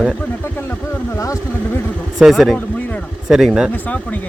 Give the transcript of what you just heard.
நெட்டக்கல்ல போய் ஒரு லாஸ்ட் 2 வீடு இருக்கும். சரி சரி. சரிங்கண்ணா. ஸ்டாப்.